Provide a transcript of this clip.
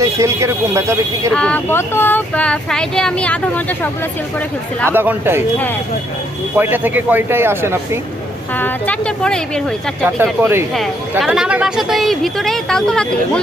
Sell কিরকম, বেচা বিক্রি কিরকম? গত ফ্রাইডে আমি আধা ঘন্টা সবগুলো সেল করে ফেলছিলাম। আধা ঘন্টায়? হ্যাঁ। কয়টা থেকে কয়টায় আসেন আপনি? 4টার পরেই বের হই, 4টার দিকে আর কি। 4টার পরেই? হ্যাঁ, কারণ আমার বাসা তো এই ভিতরেই তালতলাতে।